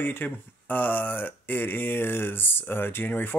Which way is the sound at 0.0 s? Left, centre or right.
Left.